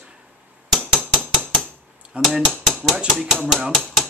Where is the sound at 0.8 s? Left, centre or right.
Centre.